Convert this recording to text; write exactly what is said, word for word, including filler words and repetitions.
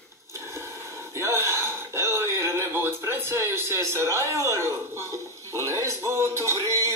Ja Elvīra nebūtu precējusies ar Aivaru, un es būtu brīvs.